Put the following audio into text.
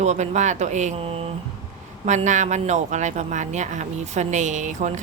ตัวเป็นว่าตัวเอง มันหน้ามันโหนกอะไรประมาณเนี้ยมีเสน่ห์คน